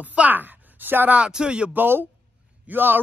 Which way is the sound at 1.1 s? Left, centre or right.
Centre.